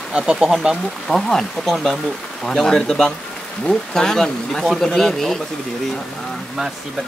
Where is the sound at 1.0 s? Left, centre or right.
Centre.